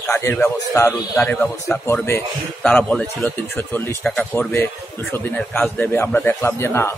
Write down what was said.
কাজের ব্যবস্থা, রোজগারের ব্যবস্থা করবে। তারা বলেছিল 340 টাকা করবে, 200 দিনের কাজ দেবে। আমরা দেখলাম যে না,